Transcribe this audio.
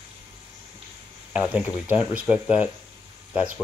And I think if we don't respect that, that's